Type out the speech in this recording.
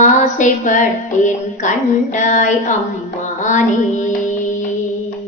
ஆசைப்பட்டேன் கண்டாய் அம்மானே.